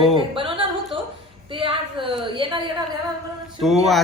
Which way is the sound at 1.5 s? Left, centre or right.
Centre.